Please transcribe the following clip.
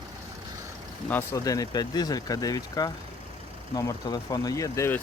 У нас 1,5 дизель, К9К. Номер телефону є. 9.